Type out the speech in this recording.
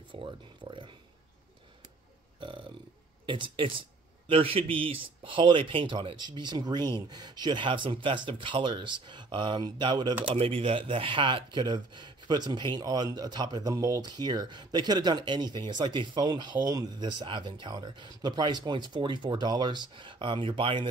Forward for you. There should be holiday paint on it. Should be some green. Should have some festive colors. That would have maybe the hat could have put some paint on the top of the mold here. They could have done anything. It's like they phoned home this advent calendar. The price point's $44. You're buying